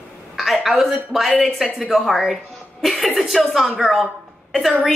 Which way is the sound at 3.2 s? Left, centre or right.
Centre.